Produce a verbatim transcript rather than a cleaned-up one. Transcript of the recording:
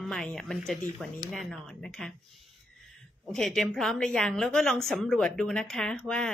ใหม่อ่ะมันจะดีกว่านี้แน่นอนนะคะ โอเค เตรียมพร้อมหรือยัง แล้วก็ลองสำรวจดูนะคะว่า